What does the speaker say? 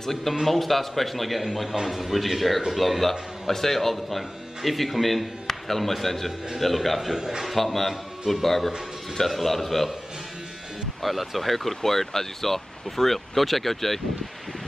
It's like the most asked question I get in my comments is, where'd you get your haircut, blah, blah, blah. I say it all the time. If you come in, tell them I sent you, they'll look after you. Top man, good barber, successful lad as well. All right, lads, so haircut acquired, as you saw. But for real, go check out Jay.